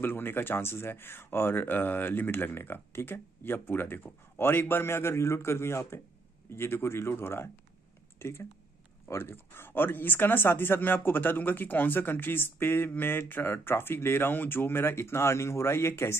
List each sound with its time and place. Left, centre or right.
0.0 s speech: left